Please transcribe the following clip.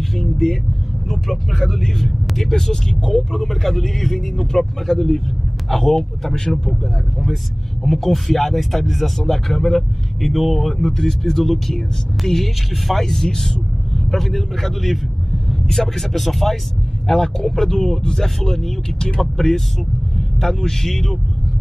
Vender no próprio Mercado Livre. Tem pessoas que compram no Mercado Livre e vendem no próprio Mercado Livre. A rua tá mexendo um pouco, galera. Vamos ver se vamos confiar na estabilização da câmera e no tríceps do Luquinhas. Tem gente que faz isso para vender no Mercado Livre. E sabe o que essa pessoa faz? Ela compra do Zé Fulaninho, que queima preço, tá no giro.